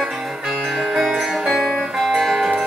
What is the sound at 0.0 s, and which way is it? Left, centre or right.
Music, centre.